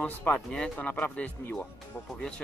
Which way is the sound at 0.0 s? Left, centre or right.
Left.